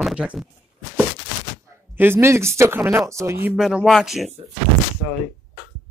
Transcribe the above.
Michael Jackson. His music's still coming out, so you better watch it. Sorry.